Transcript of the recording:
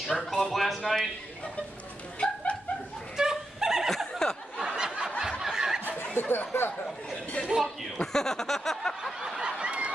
Strip club last night? Fuck you.